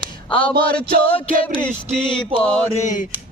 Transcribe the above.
আমার চোখে বৃষ্টি পড়ে।